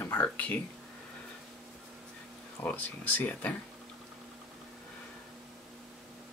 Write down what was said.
Hartke. Hold it so you can see it there.